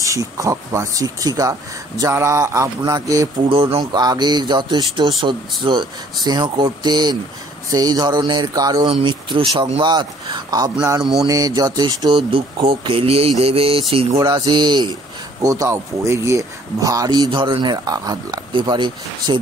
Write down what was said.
শিক্ষক বা শিক্ষিকা যারা আপনাকে পুরনো আগে যথেষ্ট স্নেহ করতেন, সেই ধরনের কারণ মৃত্যু সংবাদ আপনার মনে যথেষ্ট দুঃখ খেলিয়েই দেবে। সিংহরাশি, কোথাও পড়ে গিয়ে ভারী ধরনের আঘাত লাগতে পারে, সে।